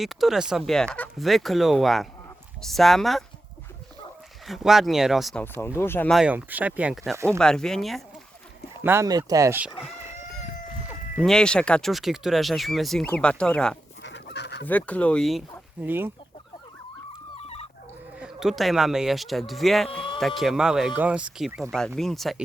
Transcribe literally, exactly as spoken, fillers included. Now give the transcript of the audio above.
Które sobie wykluła sama. Ładnie rosną, są duże, mają przepiękne ubarwienie. Mamy też mniejsze kaczuszki, które żeśmy z inkubatora wykluili. Tutaj mamy jeszcze dwie takie małe gąski po balbince.